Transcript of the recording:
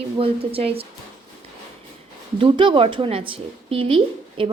বলতে চাইছি? দুটো গঠন আছে, পিলি এবং